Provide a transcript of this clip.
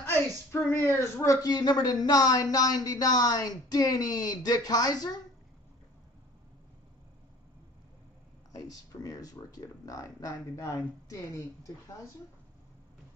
Ice Premier's rookie number to 999, Danny DeKeyser. Ice Premier's rookie out of 999, Danny DeKeyser.